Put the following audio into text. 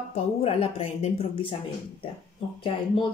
Paura la prende improvvisamente, ok?